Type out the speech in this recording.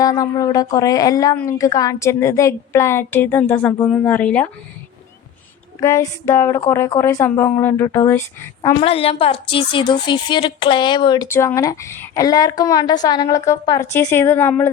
നമ്മളിവിടെ കുറേ എല്ലാം നിങ്ങൾക്ക് കാണിച്ചിട്ടുണ്ട്. ഇത് എഗ് പ്ലാനറ്റ്, ഇതെന്താ സംഭവം എന്നൊന്നും അറിയില്ല ഗൈസ്. ഇതാ അവിടെ കുറേ കുറേ സംഭവങ്ങളുണ്ട് കേട്ടോ ഗൈസ്. നമ്മളെല്ലാം പർച്ചേസ് ചെയ്തു. ഫിഫി ഒരു ക്ലേ മേടിച്ചു. അങ്ങനെ എല്ലാവർക്കും വേണ്ട സാധനങ്ങളൊക്കെ പർച്ചേസ് ചെയ്ത് നമ്മൾ.